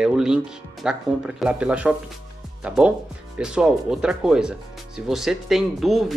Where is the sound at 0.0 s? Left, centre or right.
Centre.